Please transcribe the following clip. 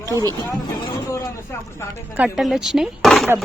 ఇవి కట్టలు వచ్చినాయి, డబ్బులు.